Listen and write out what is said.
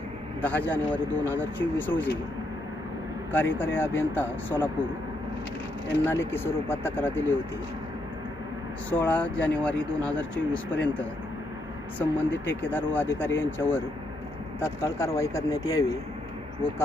10 जानेवारी 2024 रोजी कार्यकारी अभियंता सोलापूर यांना लेखी स्वरूपात तक्रार दिली होती. 16 जानेवारी 2024पर्यंत संबंधित ठेकेदार व अधिकारी यांच्यावर तात्काळ कारवाई करण्यात यावी व.